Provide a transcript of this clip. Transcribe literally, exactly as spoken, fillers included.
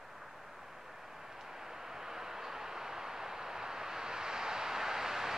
(no speech)